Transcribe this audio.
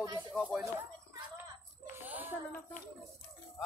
Ding si ko, boy, no?